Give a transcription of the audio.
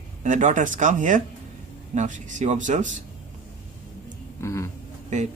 And the daughters come here. Now she observes. They